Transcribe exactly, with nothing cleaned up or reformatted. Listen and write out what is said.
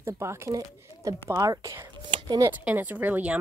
The bark in it, the bark in it, and it's really yummy.